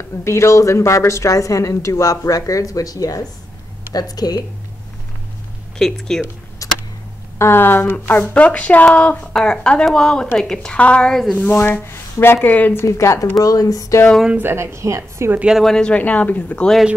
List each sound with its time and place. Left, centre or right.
0.2 s a woman's voice: left
3.9 s speech: left
5.8 s a woman's voice: centre
6.6 s a sound: left
7.3 s a woman's voice: left; by 11.1 s centre
11.1 s speech: centre
11.6 s speech: left
12.8 s a woman's voice: left
13.4 s speech: left
14.4 s a woman's voice: right
15.6 s a woman's voice: centre
15.9 s speech: left